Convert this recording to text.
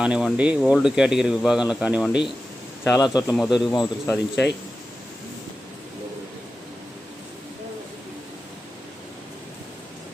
కానివ్వండి, old category విభాగంలో కానివ్వండి, చాలా చోట్ల మొదటి బహుమతులు సాధించాయి.